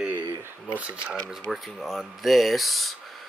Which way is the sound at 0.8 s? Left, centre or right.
Right.